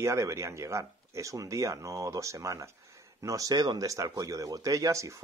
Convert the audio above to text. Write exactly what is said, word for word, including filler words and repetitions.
Deberían llegar. Es un día, no dos semanas. No sé dónde está el cuello de botella, si